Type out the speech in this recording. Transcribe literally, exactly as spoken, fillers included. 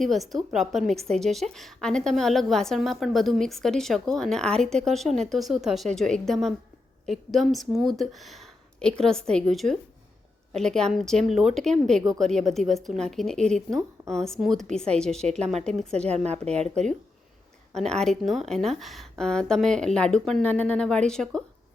વસ્તુ proper mix થઈ જશે. આને તમે અલગ વાસણમાં પણ બધું મિક્સ કરી શકો અને આ રીતે કરશો ને તો શું થશે, જો એકદમ આમ એકદમ સ્મૂધ એકરસ થઈ ગયું છે. એટલે કે આમ જેમ લોટ કેમ ભેગો કરીએ બધી વસ્તુ નાખીને, એ રીતનો સ્મૂધ પીસાઈ જશે. એટલા માટે મિક્સર જારમાં આપણે એડ કર્યું. અને આ રીતનો એના તમે લાડુ પણ નાના નાના વાળી શકો.